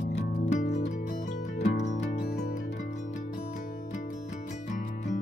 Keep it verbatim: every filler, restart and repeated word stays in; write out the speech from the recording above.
(no speech)